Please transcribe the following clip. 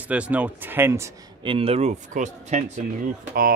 There's no tent in the roof. Of course, tents in the roof are